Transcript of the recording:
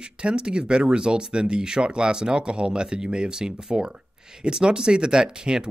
Tends to give better results than the shot glass and alcohol method you may have seen before. It's not to say that that can't